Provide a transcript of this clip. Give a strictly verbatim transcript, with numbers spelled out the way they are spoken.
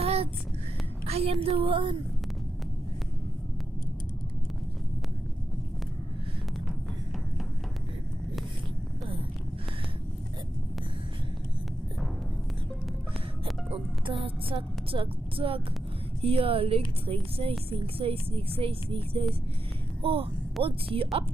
I am the one. Und da, zack, zack, zack. Hier links, rechts, rechts, links, rechts, links, rechts, links, rechts. Oh, und hier ab.